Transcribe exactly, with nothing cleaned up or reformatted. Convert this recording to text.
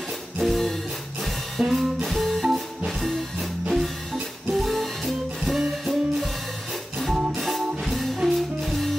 (no speech)